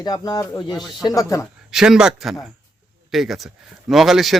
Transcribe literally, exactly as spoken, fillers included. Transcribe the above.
এটা আপনার ওই যে সেনবাগ থানা। সেনবাগ থানা, ঠিক আছে, নোয়াখালী। সেন।